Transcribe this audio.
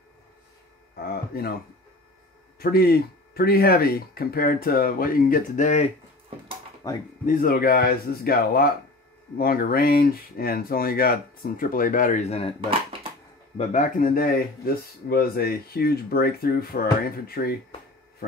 You know, pretty heavy compared to what you can get today. Like these little guys, this has got a lot longer range and it's only got some AAA batteries in it. But back in the day, this was a huge breakthrough for our infantry.